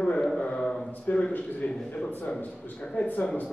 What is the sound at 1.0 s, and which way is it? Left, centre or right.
A man's voice, left.